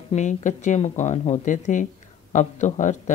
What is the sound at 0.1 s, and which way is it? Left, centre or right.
Speech, left.